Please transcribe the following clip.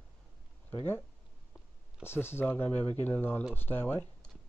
There we go. So this is our going to be beginning of our little stairway.